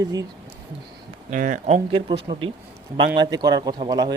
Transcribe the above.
অঙ্কের প্রশ্নটি বাংলাতে করার কথা বলা হয়েছে।